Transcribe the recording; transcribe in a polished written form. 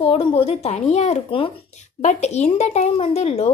போடும்போது தனியாக இருக்கும். பட் இந்த டைம் வந்து லோ.